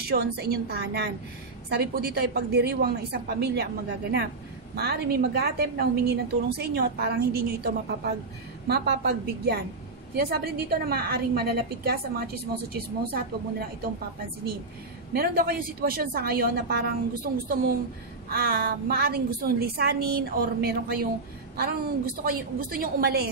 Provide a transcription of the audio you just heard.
Sa inyong tahanan. Sabi po dito ay pagdiriwang ng isang pamilya ang magaganap. Maaari may mag-a-attempt na humingi ng tulong sa inyo at parang hindi nyo ito mapapagbigyan. Sinasabi rin dito na maaaring malalapit ka sa mga chismoso-chismosa at huwag mo na lang itong papansinin. Meron daw kayong sitwasyon sa ngayon na parang gustong-gusto mong maaaring gustong lisanin or meron kayong parang gusto nyong umalis.